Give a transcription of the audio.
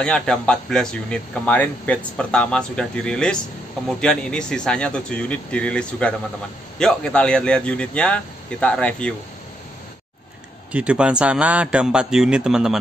Ada 14 unit. Kemarin batch pertama sudah dirilis, kemudian ini sisanya 7 unit dirilis juga teman-teman. Yuk kita lihat-lihat unitnya, kita review. Di depan sana ada 4 unit teman-teman.